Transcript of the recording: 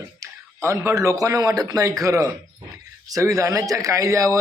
अनपढ लोकांना वाटत नाही खरं. संविधानाच्या कायद्यावर.